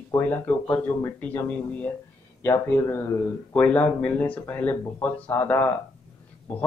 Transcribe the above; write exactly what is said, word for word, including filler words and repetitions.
कोयला के ऊपर जो मिट्टी जमी हुई है या फिर कोयला मिलने से पहले बहुत ज़्यादा बहुत।